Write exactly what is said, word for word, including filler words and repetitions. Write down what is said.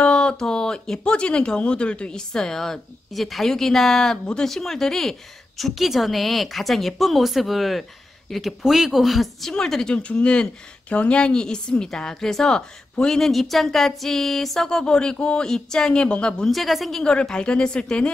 더 예뻐지는 경우들도 있어요. 이제 다육이나 모든 식물들이 죽기 전에 가장 예쁜 모습을 이렇게 보이고 식물들이 좀 죽는 경향이 있습니다. 그래서 보이는 잎장까지 썩어버리고 잎장에 뭔가 문제가 생긴 거를 발견했을 때는